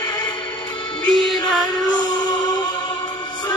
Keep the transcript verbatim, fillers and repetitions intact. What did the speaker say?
Vida luz.